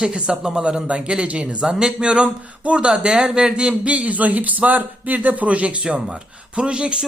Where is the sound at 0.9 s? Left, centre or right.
Right.